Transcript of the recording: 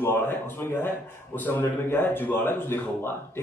जुगाड़ है, उसमें क्या है, उस एमुलेट में क्या है, जुगाड़ है, कुछ लिखा हुआ है।